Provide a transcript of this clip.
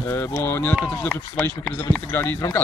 Bo nie do końca się dobrze przesuwaliśmy, kiedy zawodnicy grali z bramkarzem.